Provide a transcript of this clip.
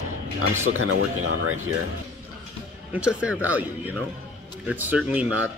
I'm still kind of working on right here. It's a fair value, you know? It's certainly not